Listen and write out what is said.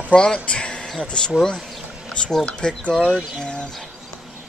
Product after swirling, swirl pick guard and